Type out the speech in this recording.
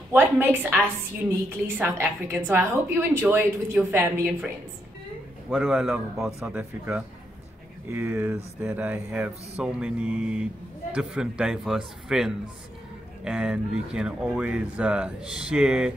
What makes us uniquely South African. So I hope you enjoy it with your family and friends. What do I love about South Africa is that I have so many different diverse friends, and we can always share.